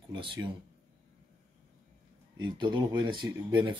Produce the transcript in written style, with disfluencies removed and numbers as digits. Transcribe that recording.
Circulación y todos los beneficios.